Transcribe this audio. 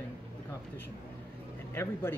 The competition. And everybody